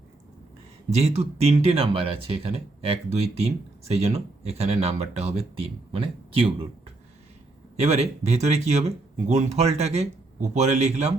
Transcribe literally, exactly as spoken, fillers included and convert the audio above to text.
যেহেতু তিনটে নাম্বার আছে এখানে, এক, দুই, তিন, সেই জন্য এখানে নাম্বারটা হবে তিন, মানে কিউব রুট। এবারে ভেতরে কি হবে? গুণফলটাকে উপরে লিখলাম।